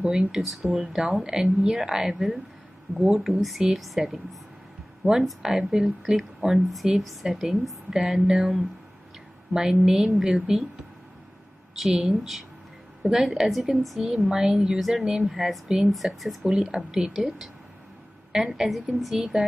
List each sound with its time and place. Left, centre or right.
0.0 s speech: right
0.3 s a woman's voice: centre
9.5 s a woman's voice: centre
11.9 s a woman's voice: centre
14.8 s speech: centre
16.4 s a woman's voice: centre
18.6 s speech: centre